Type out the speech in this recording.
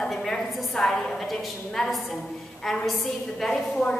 Of the American Society of Addiction Medicine and received the Betty Ford